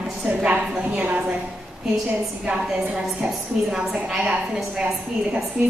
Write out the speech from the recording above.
I just sort of grabbed for the hand. I was like, patience, you got this. And I just kept squeezing. I was like, I gotta finish this. I gotta squeeze. I kept squeezing.